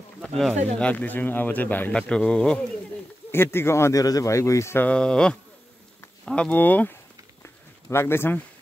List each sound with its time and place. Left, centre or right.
0.2 s speech: centre
0.7 s a man's voice: centre
3.3 s speech: left
4.0 s speech: left
4.7 s a man's voice: centre
7.4 s a sound: left